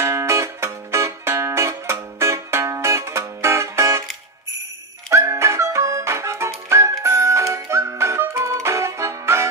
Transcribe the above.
(no speech)